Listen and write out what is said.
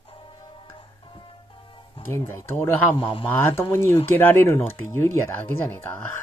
現在トールハンマーをまともに受けられるのってユリアだけじゃねえか。